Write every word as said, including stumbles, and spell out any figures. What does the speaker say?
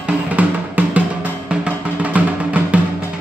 (no speech)